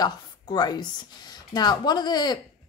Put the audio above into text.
Stuff grows. Now, one of the